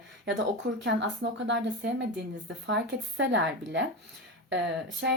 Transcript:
Ya da okurken aslında o kadar da sevmediğinizi fark etseler bile şey.